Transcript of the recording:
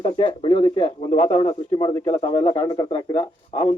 ಬೆಳೆಯೋದಕ್ಕೆ ಒಂದು ವಾತಾವರಣ ಸೃಷ್ಟಿ ಮಾಡೋದಕ್ಕೆಲ್ಲ ತಾವೆಲ್ಲ ಕಾರಣಕರ್ತರಾಗ್ತೀರಾ. ಆ ಒಂದು.